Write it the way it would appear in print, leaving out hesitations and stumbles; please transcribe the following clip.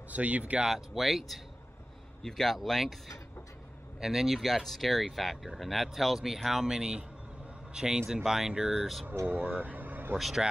So you've got weight, you've got length, and then you've got scary factor, and that tells me how many chains and binders or straps.